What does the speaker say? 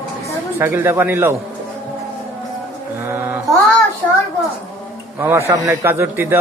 শাকিল দা পানি লাও। মামার সামনে কাজরটি দাও।